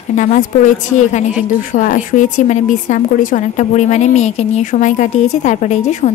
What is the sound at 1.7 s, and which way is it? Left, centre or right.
A woman's voice, left.